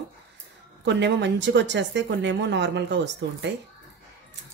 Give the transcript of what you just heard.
కొన్నేమో మంచిగా వచ్చేస్తాయి, కొన్నేమో నార్మల్గా వస్తూ ఉంటాయి.